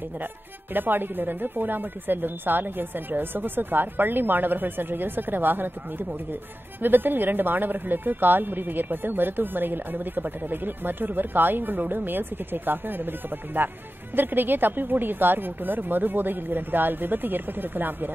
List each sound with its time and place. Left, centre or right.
0.7 s speech: right